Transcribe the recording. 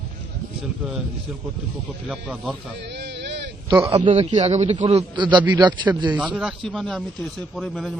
ECL কর্তৃপক্ষ fill up করা দরকার। তো আপনারা কি আগামীতে কোনো দাবি রাখছেন যে? দাবি রাখছি মানে আমি তো এসে পরে ম্যানেজমেন্ট।